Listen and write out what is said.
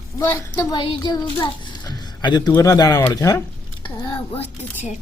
મસ્ત બની છે પપ્પા. આજે તુવેરના દાણાવાળું છે, હા. હા, મસ્ત છે.